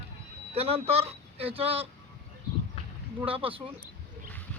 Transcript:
त्यानंतर याच्या बुडापासून.